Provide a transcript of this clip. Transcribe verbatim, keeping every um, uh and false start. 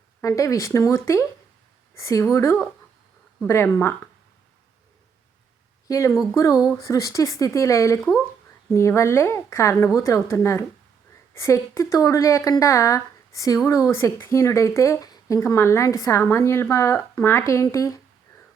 అంటే విష్ణుమూర్తి, శివుడు, బ్రహ్మ, వీళ్ళ ముగ్గురు సృష్టి స్థితి లయలకు నీ వల్లే కారణభూతులవుతున్నారు. శక్తి తోడు లేకుండా శివుడు శక్తిహీనుడైతే ఇంకా మనలాంటి సామాన్యుల మాట ఏంటి?